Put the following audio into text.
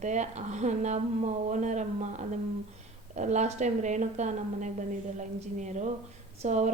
ನಮ್ಮ ಓನರಮ್ಮ, ನಮ್ಮ last time Renuka ನಮ್ಮ ಮನೆಗೆ ಬಂದಿದ್ದರಲ್ಲ ಇಂಜಿನಿಯರು, ಸೊ ಅವ್ರ.